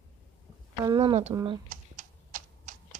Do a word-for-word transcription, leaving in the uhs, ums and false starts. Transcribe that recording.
Anlamadım ben.